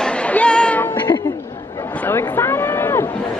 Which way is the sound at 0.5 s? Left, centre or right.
Left.